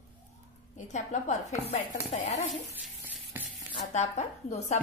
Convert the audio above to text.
इथे आपला perfect batter तयार आहे. आता आपण डोसा.